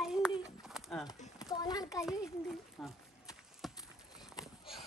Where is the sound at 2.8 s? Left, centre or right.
Centre.